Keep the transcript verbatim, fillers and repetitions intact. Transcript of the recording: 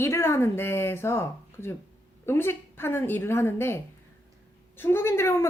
일을 하는 데에서 그죠, 음식 파는 일을 하는데 중국인들을 보면.